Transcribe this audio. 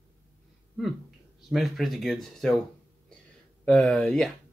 Smells pretty good. So, yeah.